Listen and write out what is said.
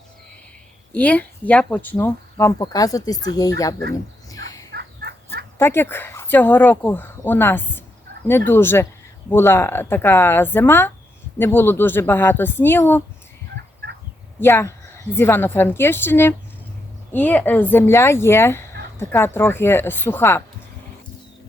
І я почну вам показувати з цієї яблуні. Так як цього року у нас не дуже була така зима, не було дуже багато снігу. Я з Івано-Франківщини, і земля є така трохи суха.